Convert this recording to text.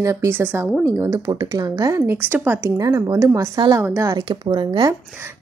பீசஸாகவும் நீங்கள் வந்து போட்டுக்கலாங்க. நெக்ஸ்ட்டு பார்த்திங்கன்னா நம்ம வந்து மசாலா வந்து அரைக்க போகிறோங்க.